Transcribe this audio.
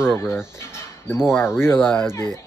Bro, the more I realize that